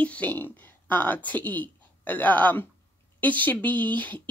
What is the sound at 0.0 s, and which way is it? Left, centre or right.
A woman's voice, left.